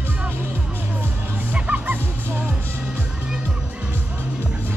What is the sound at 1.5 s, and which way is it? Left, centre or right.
Music, right.